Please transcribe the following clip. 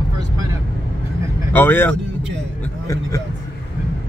First pineapple. Oh yeah. How many guys?